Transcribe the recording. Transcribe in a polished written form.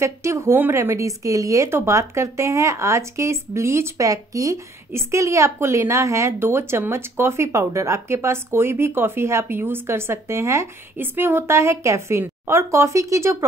Effective home remedies के लिए। तो बात करते हैं आज के इस ब्लीच पैक की। इसके लिए आपको लेना है 2 चम्मच कॉफ़ी पाउडर। आपके पास कोई भी कॉफ़ी है आप यूज़ कर सकते हैं। इसमें होता है कैफीन और कॉफ़ी की जो